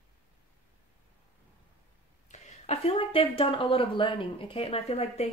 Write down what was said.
I feel like they've done a lot of learning, okay? And I feel like they